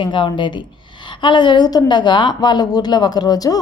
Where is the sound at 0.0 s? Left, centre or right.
Left.